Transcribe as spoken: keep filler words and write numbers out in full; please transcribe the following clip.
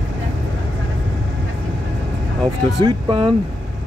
Auf der Südbahn.